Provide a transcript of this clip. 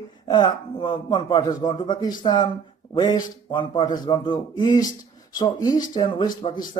One part has gone to Pakistan, West, one part has gone to East. So East and West Pakistan.